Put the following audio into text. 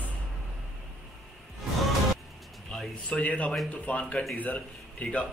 भाई। सो ये था भाई तूफान का टीजर, ठीक है।